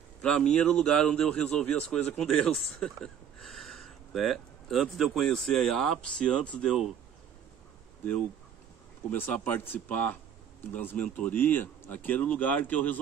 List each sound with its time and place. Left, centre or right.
0.2 s a man's voice: centre
9.3 s speech: left